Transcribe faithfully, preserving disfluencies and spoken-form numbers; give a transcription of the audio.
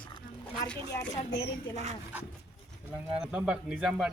Market yards are there in Telangana. Telangana Nizamabad.